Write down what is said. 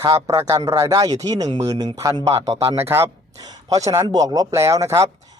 คาประกันรายได้อยู่ที่ 11,000 บาทต่อตันนะครับ เพราะฉะนั้นบวกลบแล้วนะครับ